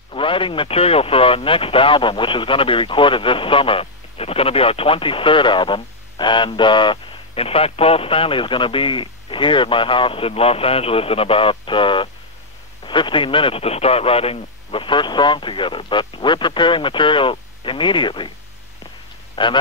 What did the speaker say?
Writing material for our next album, which is going to be recorded this summer. It's going to be our 23rd album, and in fact, Paul Stanley is going to be here at my house in Los Angeles in about 15 minutes to start writing the first song together. But we're preparing material immediately. And